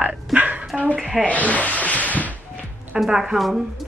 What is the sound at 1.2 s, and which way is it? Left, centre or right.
Speech, left.